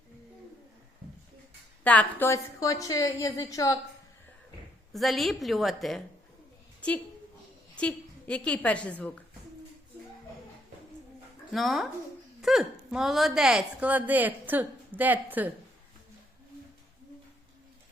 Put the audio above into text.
Так, хтось хоче язичок заліплювати. Ті, ті. Який перший звук? Ну? Т. Молодець, клади Т. Де Т?